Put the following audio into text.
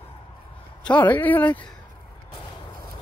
It's alright, here, like.